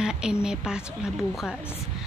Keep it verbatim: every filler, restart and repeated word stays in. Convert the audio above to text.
And may pasok na bukas.